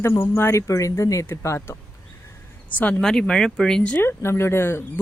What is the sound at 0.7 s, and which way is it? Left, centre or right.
Speech, left.